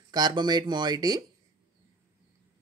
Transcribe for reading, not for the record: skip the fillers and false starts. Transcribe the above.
Carbamate moiety.